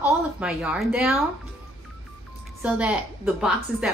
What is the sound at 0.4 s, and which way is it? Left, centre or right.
Speech, centre.